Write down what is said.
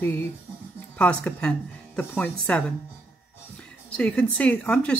The Posca pen, the 0.7. So you can see I'm just